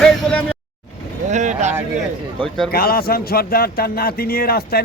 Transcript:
এই বলে আমি কালাসান সর্দার তার নাতি নিয়ে রাস্তায়।